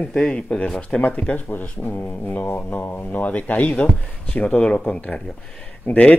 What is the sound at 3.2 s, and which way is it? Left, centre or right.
Speech, left.